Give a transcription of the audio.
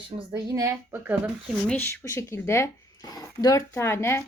Karşımızda yine bakalım kimmiş. Bu şekilde 4 tane.